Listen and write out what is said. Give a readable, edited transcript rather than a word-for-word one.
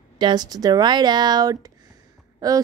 Test the ride out.